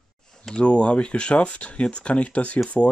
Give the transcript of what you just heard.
So, habe ich geschafft. Jetzt kann ich das hier vorne.